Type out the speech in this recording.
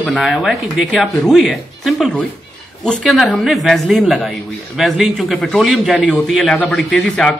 बनाया हुआ है कि देखिए आप, रुई है, सिंपल रुई, उसके अंदर हमने वैसलीन लगाई हुई है। वैसलीन चूंकि पेट्रोलियम जेली होती है, लिहाजा बड़ी तेजी से आग।